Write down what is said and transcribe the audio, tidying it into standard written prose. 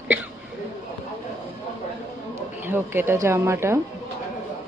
ওকে, এটা জামাটা।